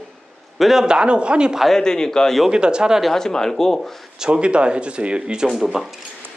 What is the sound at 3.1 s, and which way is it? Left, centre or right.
Speech, centre.